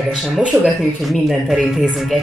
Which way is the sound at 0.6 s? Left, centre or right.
Centre.